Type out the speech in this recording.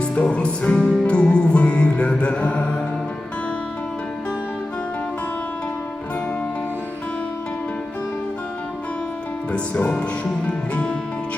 З того світу виглядай. Весь обшир мій.